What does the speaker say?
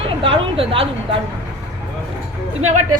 দারুণ তো, দারুণ দারুণ। তুমি আবার।